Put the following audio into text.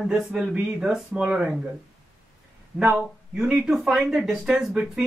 This will be the smaller angle. Now you need to find the distance between